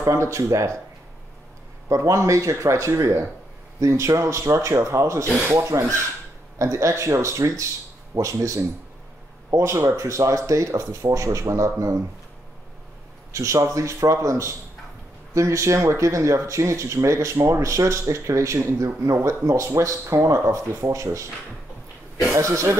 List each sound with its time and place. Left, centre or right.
0.1 s speech: right
1.9 s speech: right
13.3 s speech: right
22.3 s speech: right